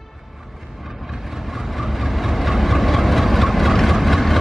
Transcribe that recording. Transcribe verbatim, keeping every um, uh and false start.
(no speech)